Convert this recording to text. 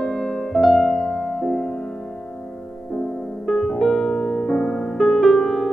(no speech)